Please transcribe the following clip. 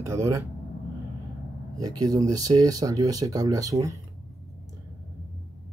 Y aquí es donde se salió ese cable azul.